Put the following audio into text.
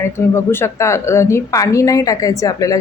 आणि तुम्ही बघू शकता, आणि पाणी नाही टाकायचे आपल्याला.